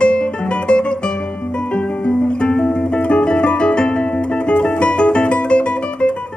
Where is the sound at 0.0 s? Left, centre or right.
Left.